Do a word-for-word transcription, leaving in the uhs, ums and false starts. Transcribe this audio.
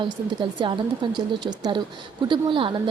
భాగస్వామితో కలిసి ఆనంద పంచంతో చూస్తారు. కుటుంబంలో ఆనందం.